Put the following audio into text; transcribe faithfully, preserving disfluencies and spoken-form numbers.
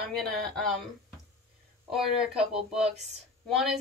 I'm gonna um, order a couple books. One is